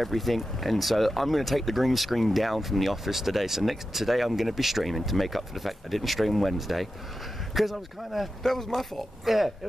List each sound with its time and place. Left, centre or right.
0.0 s speech: centre
8.5 s speech: centre